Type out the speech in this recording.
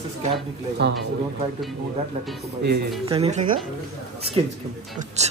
Scab निकलेगा। हाँ। So don't try to remove that, let it go by. ये क्या निकलेगा? स्किन। अच्छा।